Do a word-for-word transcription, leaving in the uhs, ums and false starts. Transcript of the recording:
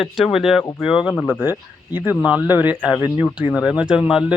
ഏറ്റവും വലിയ ഉപയോഗം എന്നുള്ളത് ഇത് നല്ലൊരു അവന്യൂ ട്രീ എന്ന് പറയുന്നത്. എന്ന് വെച്ചാൽ നല്ല.